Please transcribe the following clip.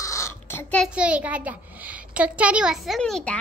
경찰 소리가 하자. 경찰이 왔습니다.